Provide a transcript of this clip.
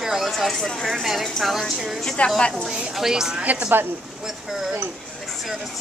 Cheryl is also a paramedic, volunteers Hit that button, locally a please. lot Hit the button. With her service.